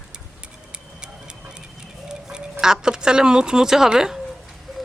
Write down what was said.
আতপ চালে মুচমুচে হবে।